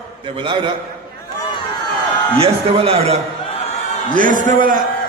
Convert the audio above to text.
They were louder. Yes, they were louder. Yes, they were louder.